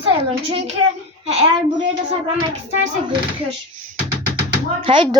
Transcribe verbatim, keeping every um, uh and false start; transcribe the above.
Sayalım çünkü eğer buraya da saklanmak isterse gözükür. Hayır.